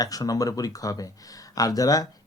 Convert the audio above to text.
100 নম্বরের পরীক্ষা হবে। আর যারা